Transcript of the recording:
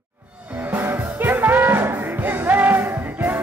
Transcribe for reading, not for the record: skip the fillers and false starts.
Give me, give me, give.